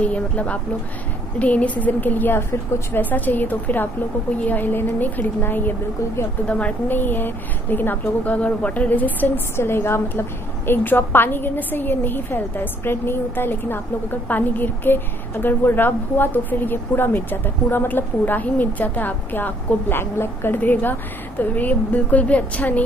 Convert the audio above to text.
चाहिए, मतलब आप लोग रेनी सीजन के लिए या फिर कुछ वैसा चाहिए तो फिर आप लोगों को ये आईलाइनर नहीं खरीदना है, ये बिल्कुल भी up to the mark नहीं है। लेकिन आप लोगों का अगर वाटर रेजिस्टेंस चलेगा, मतलब एक ड्रॉप पानी गिरने से ये नहीं फैलता है, स्प्रेड नहीं होता है। लेकिन आप लोग अगर पानी गिर के अगर वो रब हुआ तो फिर ये पूरा मिट जाता है, पूरा मतलब पूरा ही मिट जाता है, आपके आँख को ब्लैक ब्लैक कर देगा। तो ये बिल्कुल भी अच्छा नहीं।